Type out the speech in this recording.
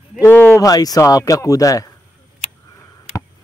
ओ भाई साहब क्या कूदा है।